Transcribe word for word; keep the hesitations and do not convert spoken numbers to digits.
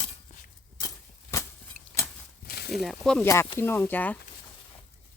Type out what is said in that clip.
นี่แหละความอยากพี่น้องจ้า